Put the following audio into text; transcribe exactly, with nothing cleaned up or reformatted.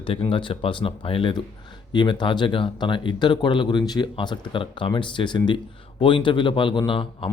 ప్రత్యేకంగా చెప్పాల్సిన పని లేదు. ఈమె తాజాగా తన ఇద్దరు కోడల గురించి ఆసక్తికర కామెంట్స్ చేసింది. ఓ ఇంటర్వ్యూలో పాల్గొన్న.